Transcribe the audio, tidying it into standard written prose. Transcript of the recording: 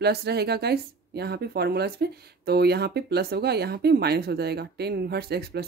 Plus रहेगा guys यहाँ पे फार्मूलाज पे, तो यहाँ पे प्लस होगा, यहाँ पे माइनस हो जाएगा, tan inverse x plus.